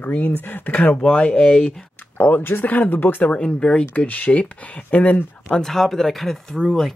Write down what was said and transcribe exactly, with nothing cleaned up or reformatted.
Greens, the kind of Y A, all just the kind of the books that were in very good shape. And then on top of that, I kind of threw like